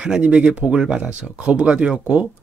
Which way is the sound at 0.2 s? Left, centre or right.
Right.